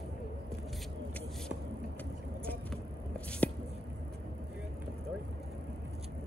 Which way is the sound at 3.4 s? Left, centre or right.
Centre.